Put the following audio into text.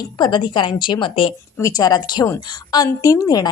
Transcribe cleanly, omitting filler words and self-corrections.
पदाधिकाऱ्यांचे मते विचारात घेऊन अंतिम निर्णय.